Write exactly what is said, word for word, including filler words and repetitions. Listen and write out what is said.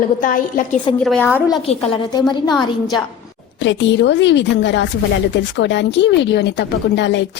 కలుగుతాయి. లక్కీ సంఖ్య ఇరవై ఆరు, లక్కీ కలర్ అయితే మరి నారింజ. ప్రతిరోజు ఈ విధంగా రాశి ఫలాలు తెలుసుకోవడానికి వీడియోని తప్పకుండా లైక్.